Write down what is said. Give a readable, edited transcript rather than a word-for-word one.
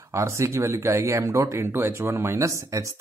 RC की value क्या आएगी, m dot into h1 minus h।